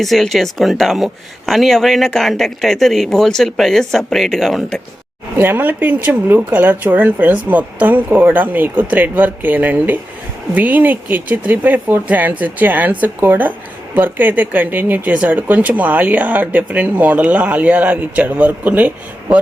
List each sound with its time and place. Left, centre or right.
0.0 s speech: centre
5.4 s speech: right